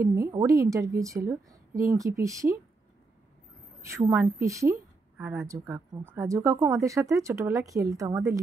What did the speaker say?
মেয়ে, ওরই ইন্টারভিউ ছিল। রিঙ্কি পিসি, সুমান পিসি আর রাজু কাকু। রাজু কাকু আমাদের সাথে ছোটোবেলায় খেলতো, আমাদের।